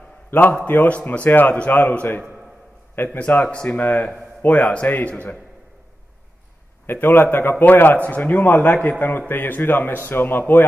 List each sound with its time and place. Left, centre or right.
0.3 s a man's voice: left
6.9 s a man's voice: left